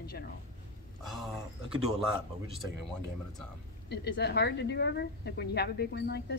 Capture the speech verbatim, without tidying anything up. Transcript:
In general? Uh, it could do a lot, but we're just taking it one game at a time. Is, is that hard to do ever? Like when you have a big win like this?